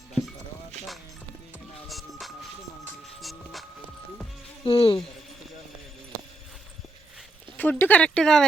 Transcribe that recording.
దాని తర్వాత ఏంటి అని ఆలోచించినప్పుడు మనకి ఎక్కువ ఫుడ్ కరెక్ట్గా లేదు. ఫుడ్ కరెక్ట్గా.